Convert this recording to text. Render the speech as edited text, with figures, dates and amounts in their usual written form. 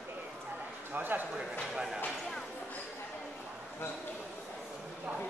好，下次不给他吃饭的。